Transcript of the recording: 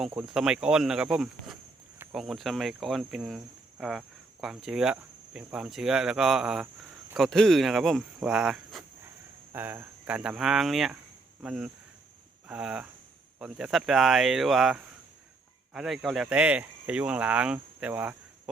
ของคนสมัยก่อนนะครับผม ของคนสมัยก่อนเป็น ความเชื่อเป็นความเชื่อแล้วก็เขาทื่อนะครับผมว่าการทำห้างเนี่ยมัน คนจะสัตว์รายหรือว่า อะไรก็แล้วแต่จะอยู่ข้างหลังแต่ว่า